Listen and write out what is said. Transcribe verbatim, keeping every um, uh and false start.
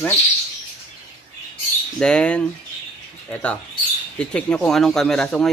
Then, eto. I-check nyo kung anong camera. So, ngayon,